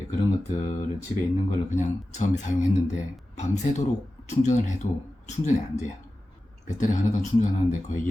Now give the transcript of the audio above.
그런 것들을 집에 있는 걸 그냥 처음에 사용했는데 밤새도록 충전을 해도 충전이 안 돼요. 배터리 하나당 충전하는데 거의.